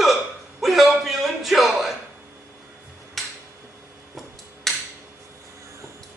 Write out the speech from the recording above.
We hope you enjoy.